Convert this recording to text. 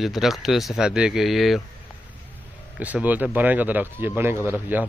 ये दरख्त सफ़ेदे के, ये इसे बोलते हैं बने का दरख्त, ये बने का दरख्त यहाँ।